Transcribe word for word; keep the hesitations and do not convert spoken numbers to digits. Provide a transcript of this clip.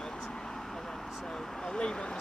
And then so I'll leave on the